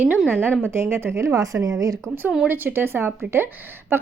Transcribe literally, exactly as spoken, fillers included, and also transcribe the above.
இன்னும் நல்லா நம்ம தேங்காய் தொகையல் வாசனையாகவே இருக்கும். ஸோ முடிச்சுட்டு சாப்பிட்டுட்டு.